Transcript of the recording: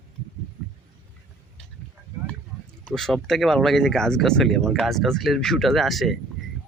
তো সব থেকে ভালো লাগে যে গাছগাছালি, আমার গাছগাছালির ভিউটা যে আসে।